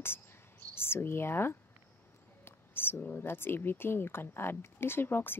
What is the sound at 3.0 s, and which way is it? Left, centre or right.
Speech, left.